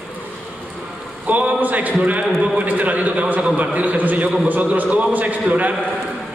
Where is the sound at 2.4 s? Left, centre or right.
Right.